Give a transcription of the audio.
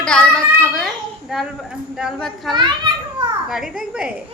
ডাল ভাত খাবে, ডাল ভাত খাবে, গাড়ি দেখবে।